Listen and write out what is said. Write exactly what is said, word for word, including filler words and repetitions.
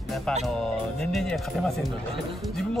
やっぱあの年齢には勝てませんので、自分も。